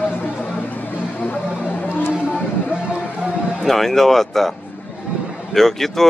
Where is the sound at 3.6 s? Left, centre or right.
Centre.